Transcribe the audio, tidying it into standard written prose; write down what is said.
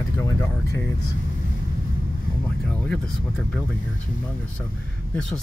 To go into arcades. Oh my God, look at this, what they're building here. It's humongous. So this was